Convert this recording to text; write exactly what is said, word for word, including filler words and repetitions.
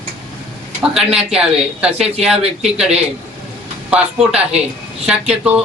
पकडण्यात यावे. तसेच या व्यक्तीकडे पासपोर्ट आहे. शक्यतो.